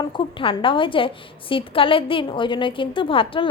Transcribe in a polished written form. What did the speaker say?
খুব ঠান্ডা হয়ে যায় শীতকালের দিন, ওই জন্য কিন্তু ভাতটা।